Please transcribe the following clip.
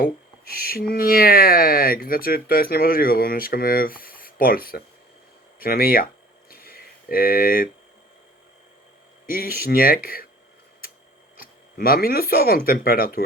Śnieg! Znaczy, to jest niemożliwe, bo mieszkamy w Polsce. Przynajmniej ja. I śnieg ma minusową temperaturę.